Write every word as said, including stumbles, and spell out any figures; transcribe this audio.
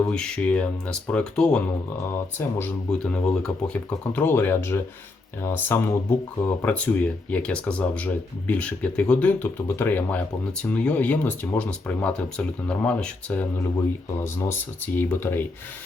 Перевищує спроектовану, це може бути невелика похибка в контролері, адже сам ноутбук працює, як я сказав, вже більше п'яти годин, тобто батарея має повноцінну ємність і можна сприймати абсолютно нормально, що це нульовий знос цієї батареї.